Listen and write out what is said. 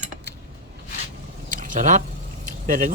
Sarap. Very.